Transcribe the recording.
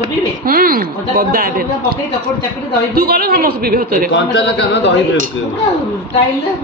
ଗଦା ଏବେ। ପକେଇ ଚକଟି ଚାକଟି ଦହି। ତୁ କଲେ ସମସ୍ତେ ପିଇବେ ସତରେ। କଞ୍ଚା ଲଙ୍କା ନୁହଁ, ଦହି ପକେଇବୁ। ଷ୍ଟାଇଲରେ।